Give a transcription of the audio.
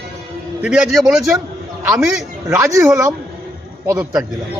তিনি আজকে বলেছেন আমি রাজি হলাম, পদত্যাগ দিলাম।